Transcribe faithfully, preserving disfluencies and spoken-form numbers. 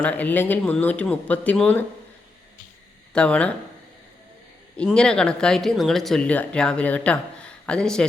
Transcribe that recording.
അല്ലെങ്കിൽ മുന്നൂറ്റി മുപ്പത്തി മൂന്ന് തവണ ഇങ്ങനെ കണക്കായിട്ട് നിങ്ങൾ ചൊല്ലുക രാവിലെ കേട്ടോ. അതിനുശേഷം.